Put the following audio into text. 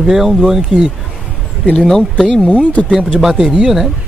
É um drone que ele não tem muito tempo de bateria, né?